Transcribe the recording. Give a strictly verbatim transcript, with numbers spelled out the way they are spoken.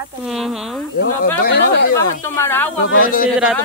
Uh-huh. No, pero, pero vas a tomar agua. Deshidratar.